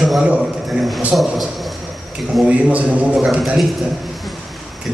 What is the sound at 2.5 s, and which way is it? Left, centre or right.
Speech, centre.